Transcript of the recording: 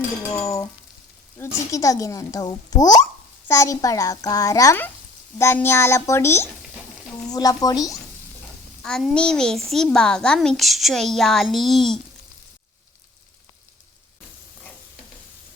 అందులో రుచికి తగినంత ఉప్పు, సరిపడా కారం, ధనియాల పొడి, నువ్వుల పొడి అన్నీ వేసి బాగా మిక్స్ చేయాలి.